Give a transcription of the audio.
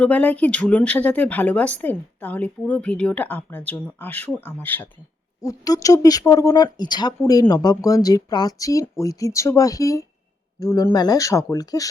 ছোটবেলায় কি ঝুলন সাজাতে ভালোবাসতেন? তাহলে পুরো ভিডিওটা আপনার জন্য। আসুন আমার সাথে। উত্তর 24 পরগনার ইছাপুরের নবাবগঞ্জের প্রাচীন ঐতিহ্যবাহী ঝুলন মেলায় সকলকে।